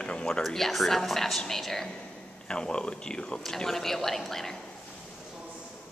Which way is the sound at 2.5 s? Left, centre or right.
Centre.